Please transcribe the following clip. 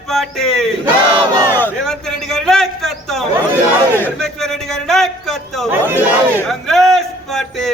Party, Revanth Reddy గారి నాయకత్వం, పరమేశ్వర్ రెడ్డి గారి నాయకత్వం, కాంగ్రెస్ పార్టీ.